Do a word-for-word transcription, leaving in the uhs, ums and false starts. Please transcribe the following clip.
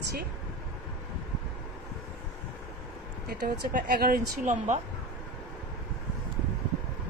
এটা হচ্ছে প্রায় এগারো ইঞ্চি লম্বা।